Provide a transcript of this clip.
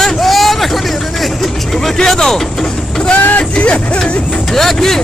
Oh, dat gaon neet, nae. Hoeväöl kier al? Drie kier. Drie kier.